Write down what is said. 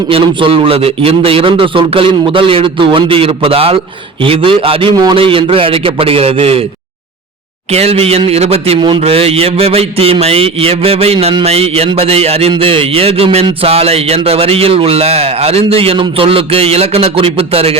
எனும் சொல் உள்ளது. இந்த இரண்டு சொற்களின் முதல் எழுத்து ஒன்றி இருப்பதால் இது அடிமோனை என்று அழைக்கப்படுகிறது. கேள்வி எண் 23. எவ்வெவை தீமை எவ்வெவை நன்மை என்பதை அறிந்து ஏகுமென் சாலை என்ற வரியில் உள்ள அறிந்து எனும் சொல்லுக்கு இலக்கண குறிப்பு தருக.